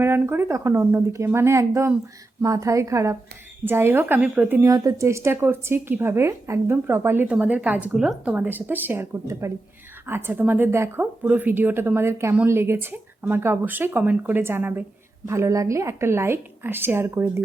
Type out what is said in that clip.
On করি তখন অন্যদিকে, মানে একদম মাথায় খারাপ। যাই হোক, আমি প্রতিনিয়ত চেষ্টা করছি কিভাবে একদম প্রপারলি তোমাদের কাজগুলো তোমাদের সাথে শেয়ার করতে পারি। আচ্ছা, তোমাদের দেখো পুরো ভিডিওটা তোমাদের কেমন লেগেছে আমাকে অবশ্যই কমেন্ট করে জানাবে। ভালো লাগলে একটা লাইক আর শেয়ার করে দিও।